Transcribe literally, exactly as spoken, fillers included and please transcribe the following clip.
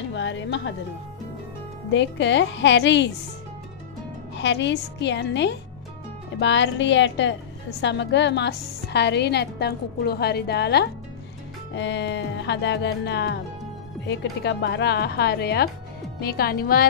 අනිවාර්යයෙන්ම හදනවා. දෙක හැරීස්. හැරීස් කියන්නේ බාර්ලි ඇට සමග මස් හරි නැත්තම් කුකුළු හරි දාලා හදාගන්න ඒක ටිකක් බර ආහාරයක්. මේක අනිවාර්ය.